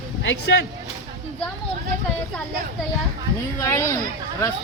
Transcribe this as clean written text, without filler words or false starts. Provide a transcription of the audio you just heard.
Action. तुझा मोर्चे काय चाललास तयार? मी जाईन.